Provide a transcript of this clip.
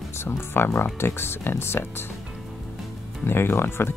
Some fiber optics and set. And there you go. And for the